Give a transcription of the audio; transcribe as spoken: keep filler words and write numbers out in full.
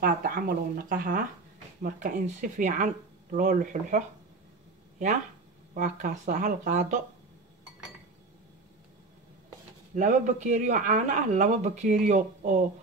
Qaado camal oo naqahaa. Marka in si fiican loo luxluxo yaa waa kaasaa. Hal qaado, laba bakeeriyo caano ah, laba bakeeriyo oo.